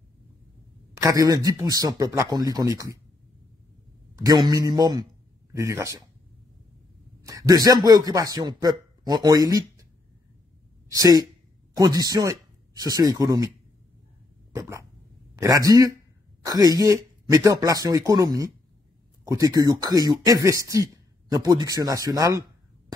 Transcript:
90% pèp la konn li, konn ekri. Gen yon minimòm ledikasyon. Dezyèm preyokipasyon pèp, yon elit, se kondisyon sosyo-ekonomik pèp la. Sètadi, kreye, mete an plas yon ekonomi kote ke yo kreye, yo envesti nan pwodiksyon nasyonal.